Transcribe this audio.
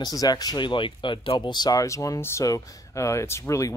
This is actually like a double size one, so it's really